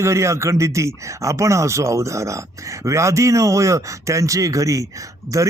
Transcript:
घरी अखंडिती आपण असो अवधारा. व्याधी न होय त्यांचे घरी.